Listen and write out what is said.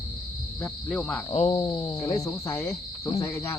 แบบเร็วมาก โอ้ ก็เลยสงสัย สงสัยก็ย่าง